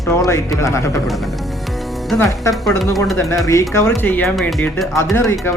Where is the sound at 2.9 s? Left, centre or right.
Centre.